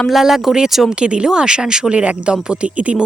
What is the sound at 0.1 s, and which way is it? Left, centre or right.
Speech, centre.